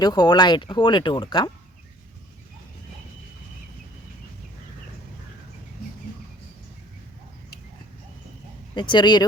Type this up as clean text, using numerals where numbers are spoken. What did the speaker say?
ഹോളിട്ട് കൊടുക്കാം. ചെറിയൊരു